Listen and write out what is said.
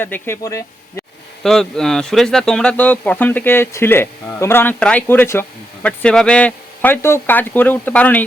দেখে পরে তো সুরেশ দা, তোমরা তো প্রথম থেকে ছিলে, তোমরা অনেক ট্রাই করেছো, বাট সেভাবে হয়তো কাজ করে উঠতে পারোনি।